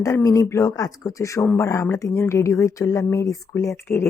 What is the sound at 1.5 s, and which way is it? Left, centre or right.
Speech, left.